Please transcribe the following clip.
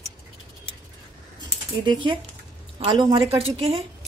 ये देखिए आलू हमारे कट चुके हैं।